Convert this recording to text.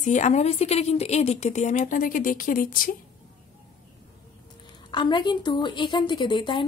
আমরা বেসিক্যালি কিন্তু এই দিক দিয়ে দিই, আমি আপনাদেরকে দেখিয়ে দিচ্ছি। আমরা কিন্তু এখান থেকে দিই, তাই।